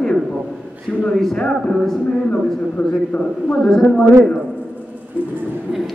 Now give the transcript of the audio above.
Tiempo. Si uno dice, ah, pero decime bien lo que es el proyecto. Bueno, es el modelo.